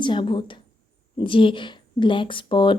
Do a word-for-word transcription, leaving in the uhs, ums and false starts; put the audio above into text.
যাবৎ যে black spot.